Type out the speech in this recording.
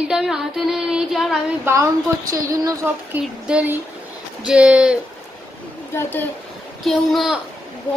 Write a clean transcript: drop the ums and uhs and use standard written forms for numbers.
আমি হাতে নিয়ে নিয়েছি, আর আমি বারণ করছি এই জন্য সব কিডদেরই যে যাতে কেউ না।